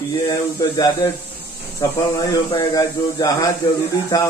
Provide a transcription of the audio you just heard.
ये है वो तो ज्यादा सफल नहीं हो पाएगा। जो जहाँ जरूरी था।